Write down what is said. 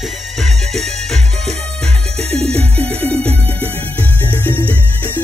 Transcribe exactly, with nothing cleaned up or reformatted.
(no speech)